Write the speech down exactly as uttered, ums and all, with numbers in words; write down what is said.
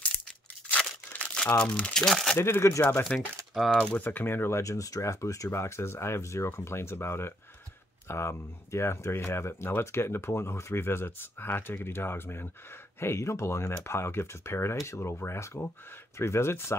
Um, yeah, they did a good job, I think, uh, with the Commander Legends draft booster boxes. I have zero complaints about it. Um, yeah, there you have it. Now let's get into pulling, oh, three visits. Hot tickety dogs, man. Hey, you don't belong in that pile, Gift of Paradise, you little rascal. Three visits.